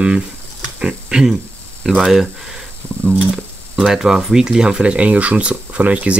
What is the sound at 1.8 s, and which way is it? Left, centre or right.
Speech, centre.